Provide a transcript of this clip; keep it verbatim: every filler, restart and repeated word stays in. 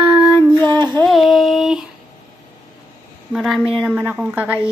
Yehey! Marami na naman akong kakainin.